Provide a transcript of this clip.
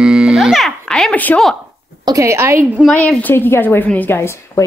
Hello there. I am a short. Okay, I might have to take you guys away from these guys. Wait.